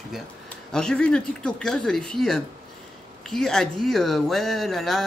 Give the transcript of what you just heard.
Alors j'ai vu une TikTokeuse, les filles, qui a dit ouais, là là,